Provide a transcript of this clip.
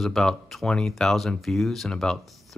About 20,000 views in about